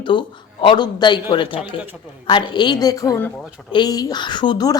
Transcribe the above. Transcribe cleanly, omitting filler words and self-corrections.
অরূপদাই করে থাকে। আর এই দেখুন, এই সুদূর।